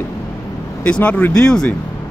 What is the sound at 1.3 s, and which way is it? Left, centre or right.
Speech, centre.